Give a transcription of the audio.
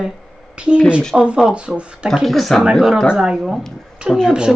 5 owoców takiego samego rodzaju, tak? Czyli na